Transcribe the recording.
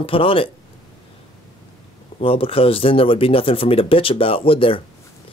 Put on it? Well, because then there would be nothing for me to bitch about, would there?